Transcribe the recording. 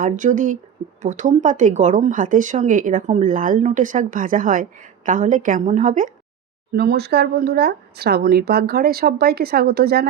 আর যদি প্রথম পাতে গরম ভাতের সঙ্গে এরকম লাল নোটে শাক ভাজা হয় তাহলে কেমন হবে? নমস্কার বন্ধুরা, শ্রাবণীর পাকঘরে সবাইকে স্বাগত জানাই।